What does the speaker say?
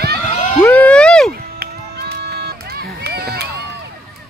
Woo!